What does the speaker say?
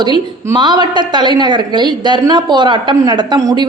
மாவட்ட தலைநகரங்களில் தர்ணா போராட்டம் நடத்த முடிவு.